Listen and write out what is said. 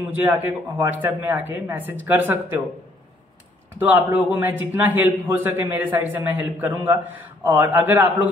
मुझे आके व्हाट्सएप में आके मैसेज कर सकते हो। तो आप लोगों को मैं जितना हेल्प हो सके मेरे साइड से मैं हेल्प करूंगा। और अगर आप लोग